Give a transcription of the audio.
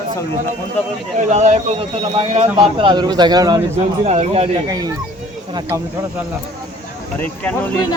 दादा, 69 मागे 72,000 रुपये सांगितलं आणि 2-3 हजार गाडी. काही थोडा चालला. अरे, 91.